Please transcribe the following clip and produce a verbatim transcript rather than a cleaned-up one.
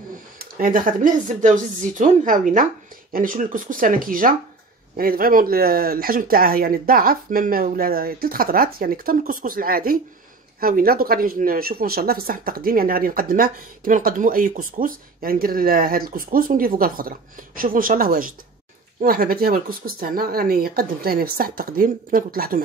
يعني دخلت مليح الزبدة وزيت الزيتون هاوينه. يعني شوفوا الكسكس أنا كي جا، يعني vraiment الحجم تاعه يعني تضاعف même ولا ثلاث خطرات، يعني أكثر من الكسكس العادي. هاوينا دوك غادي نشوفوا ان شاء الله في صحن التقديم، يعني غادي نقدمه كيما نقدموا اي كسكس، يعني ندير هذا الكسكس وندير فوق الخضرة. شوفوا ان شاء الله واجد. مرحبا بكم، هو الكسكس تاعنا يعني قدمته يعني في صحن التقديم كما كنتم تلاحظوا.